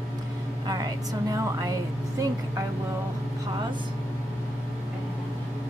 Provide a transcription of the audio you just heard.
Alright, so now I think I will pause and